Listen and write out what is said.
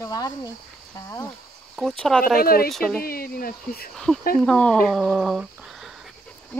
Trovarmi. Ciao. Cucciola tra i cuccioli. Di Narciso. No.